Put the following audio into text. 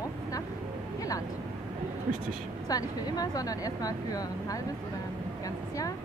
Auf nach Irland. Richtig. Zwar nicht für immer, sondern erstmal für ein halbes oder ein ganzes Jahr.